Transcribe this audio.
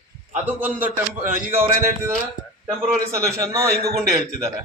ಅದಕ್ಕೊಂದು ಈಗ ಅವ್ರು ಏನ್ ಹೇಳ್ತಿದ್ದಾರೆ, ಟೆಂಪರರಿ ಸೊಲ್ಯೂಷನ್ ಇಂಗುಗುಂಡಿ ಹೇಳ್ತಿದ್ದಾರೆ.